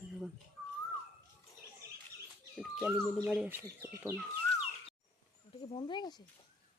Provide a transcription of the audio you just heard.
একটু ক্যালিমেলি মারি আসলে হতো না। ওটা কি বন্ধ হয়ে গেছে?